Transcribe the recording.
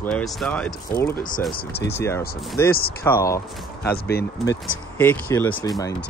Where it started, all of its servicing, TC Harrison. This car has been meticulously maintained.